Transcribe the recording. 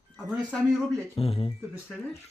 А вони самі роблять. Угу. Ти представляєш?